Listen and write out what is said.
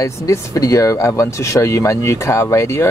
In this video I want to show you my new car radio.